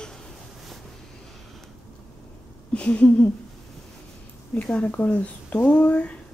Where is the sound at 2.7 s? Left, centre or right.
Left.